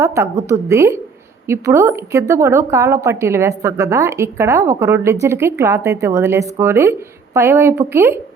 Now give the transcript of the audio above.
తగ్గుతుంది. ఇప్పుడు కింద మనం కాళ్ళ పట్టీలు వేస్తాం కదా, ఇక్కడ ఒక 2 ఇంచులకి క్లాత్ అయితే వదిలేసుకొని పై వైపుకి.